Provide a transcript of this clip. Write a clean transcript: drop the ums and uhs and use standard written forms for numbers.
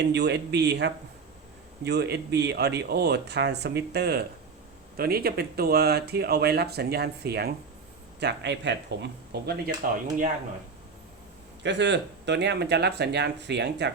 เป็น USB ครับ USB Audio Transmitter ตัวนี้จะเป็นตัวที่เอาไว้รับสัญญาณเสียงจาก iPad ผมก็เลยจะต่อยุ่งยากหน่อย ก็คือตัวเนี้ยมันจะรับสัญญาณเสียงจาก